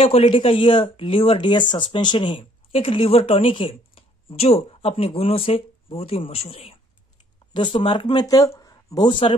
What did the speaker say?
Quality का यह liver DS suspension है, एक लीवर टॉनिक है जो अपने गुणों से बहुत ही मशहूर है। दोस्तों, मार्केट में तो बहुत सारे